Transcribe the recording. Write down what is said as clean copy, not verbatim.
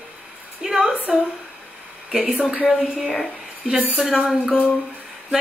You know, so get you some curly hair. You just put it on and go.